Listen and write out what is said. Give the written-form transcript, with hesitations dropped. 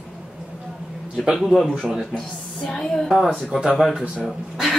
J'ai pas de goût dans la bouche, honnêtement. Sérieux? Ah, c'est quand t'avales que ça.